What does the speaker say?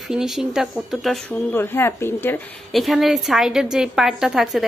ফিনিশিংটা কতটা সুন্দর। হ্যাঁ, প্রিন্টের এখানে সাইডের যে পার্টটা থাকছে।